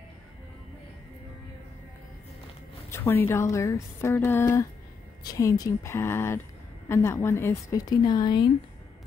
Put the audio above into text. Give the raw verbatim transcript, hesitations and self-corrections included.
twenty dollar Serta changing pad, and that one is fifty-nine.